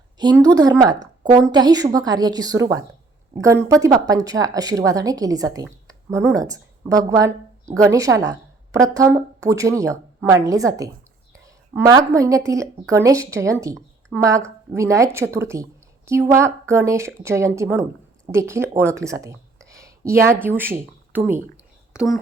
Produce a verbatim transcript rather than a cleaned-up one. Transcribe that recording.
हिंदू धर्मात कोणत्याही शुभ कार्याची सुरुवात गणपती बाप्पांच्या आशीर्वादाने केली जाते. म्हणूनच भगवान गणेशाला प्रथम पूजनीय मानले जाते. माघ महिन्यातील गणेश जयंती माघ विनायक चतुर्थी किंवा गणेश जयंती म्हणून देखील ओळखली जाते. या दिवशी तुम्ही तुम.